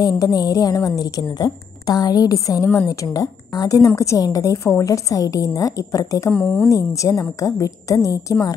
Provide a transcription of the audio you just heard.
എന്റെ നേരെയാണ് വന്നിരിക്കുന്നത്. താഴെ ഡിസൈനും വന്നിട്ടുണ്ട്. ആദ്യം നമുക്ക് ചെയ്യേണ്ടത് ഈ ഫോൾഡഡ് സൈഡിൽ നിന്ന് ഇപ്പുറത്തേക്ക് 3 ഇഞ്ച് നമുക്ക് വിഡ്ത്ത് നീക്കി മാർക്ക്.